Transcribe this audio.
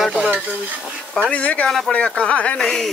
पानी दे के आना पड़ेगा, कहाँ है नहीं।